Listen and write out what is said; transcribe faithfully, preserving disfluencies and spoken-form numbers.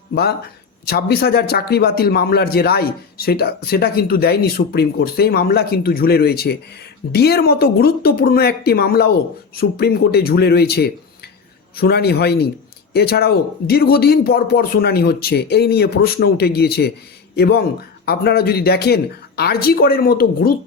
বা ছাব্বিশ হাজার চাকরি বাতিল মামলার যে রায়, সেটা সেটা কিন্তু দেয়নি সুপ্রিম কোর্ট। সেই মামলা কিন্তু ঝুলে রয়েছে। ডিএর মতো গুরুত্বপূর্ণ একটি মামলাও সুপ্রিম কোর্টে ঝুলে রয়েছে, শুনানি হয়নি। এছাড়াও দীর্ঘদিন পর পর শুনানি হচ্ছে, এই নিয়ে প্রশ্ন উঠে গিয়েছে। এবং আপনারা যদি দেখেন, আরজি করের মতো গুরুত্ব।